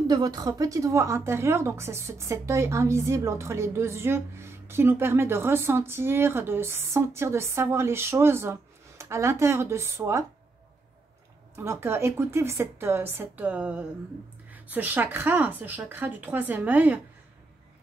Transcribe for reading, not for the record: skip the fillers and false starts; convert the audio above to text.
De votre petite voix intérieure, donc c'est cet œil invisible entre les deux yeux qui nous permet de ressentir, de sentir, de savoir les choses à l'intérieur de soi. Donc écoutez ce chakra du troisième œil.